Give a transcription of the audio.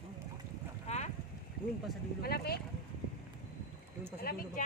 Ha? Doon pa sa dulo. Malamig? Doon pa sa dulo. Malamig dyan?